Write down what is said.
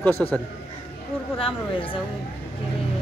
कस्तो छ नि? कुकुरको राम्रो भएछ ऊ के अरे।